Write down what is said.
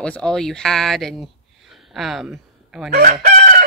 Was all you had, and oh, I need to.